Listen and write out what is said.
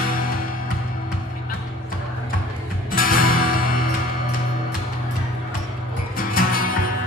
(no speech)